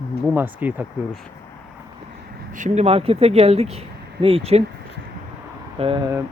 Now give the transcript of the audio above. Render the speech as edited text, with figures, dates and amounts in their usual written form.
Bu maskeyi takıyoruz. Şimdi markete geldik. Ne için?